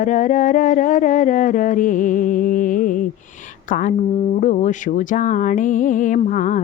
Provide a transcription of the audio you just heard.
ર ર ર ર ર ર રે, કાનુડો શું જાણે.